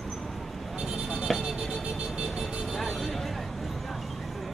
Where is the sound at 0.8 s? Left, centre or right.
Centre.